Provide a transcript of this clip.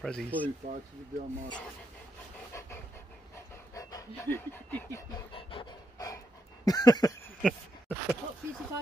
Prezzies. Putting foxes to be on my. What piece of